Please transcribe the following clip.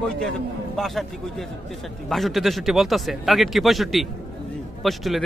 62 63 বলতেছে। টার্গেট কি 65? 65 হলে।